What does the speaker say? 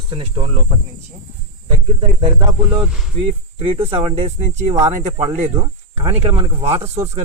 వస్తుంది స్టోన్ లోపటి నుంచి. దగ్గర దగ్గర దరిదాపులో 3 to 7 days నుంచి వాన అయితే పడలేదు. కానీ ఇక్కడ మనకి వాటర్ సోర్స్.